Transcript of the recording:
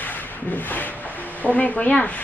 Come ko ya.